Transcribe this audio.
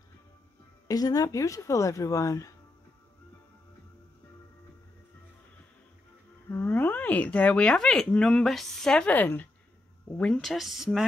Isn't that beautiful, everyone? Right, there we have it. Number 7, Winter